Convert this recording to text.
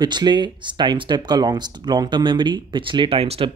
पिछले time step का long term memory, पिछले टाइम स्टेप।